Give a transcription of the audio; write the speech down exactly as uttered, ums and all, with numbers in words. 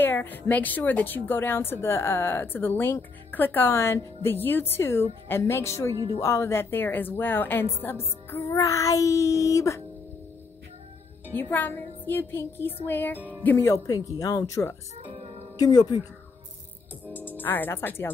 Make sure that you go down to the uh, to the link, click on the YouTube, and make sure you do all of that there as well. And subscribe. You promise? You pinky swear? Give me your pinky. I don't trust. Give me your pinky. All right, I'll talk to y'all.